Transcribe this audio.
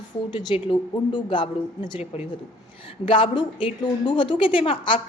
ફૂટ જેટલું ઊંડું ગાબડું નજરે પડ્યું હતું. ગાબડું એટલું ઊંડું હતું કે તેમાં આખો